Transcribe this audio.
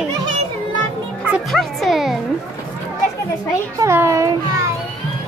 Here's a lovely pattern. It's a pattern. Let's go this way. Hello. Hi.